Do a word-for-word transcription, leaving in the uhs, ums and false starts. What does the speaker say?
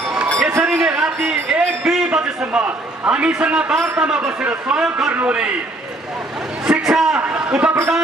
यसरी नै राति एक दुई बजेसम्म हामीसँग वार्तामा बसेर सहयोग गर्नुहुने शिक्षा उपप्रधान।